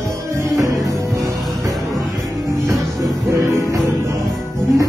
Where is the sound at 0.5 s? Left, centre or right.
Right.